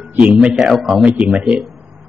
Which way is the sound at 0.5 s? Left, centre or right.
Centre.